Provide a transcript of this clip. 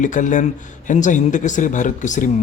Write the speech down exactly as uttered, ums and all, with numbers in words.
कल्याण यांचा हिंदकेसरी भारत केसरी.